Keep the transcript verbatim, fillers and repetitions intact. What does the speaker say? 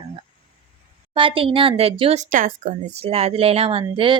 பார்த்தீங்கன்னா அந்த juice task வந்துச்சுல்ல, அதுலலாம் வந்து.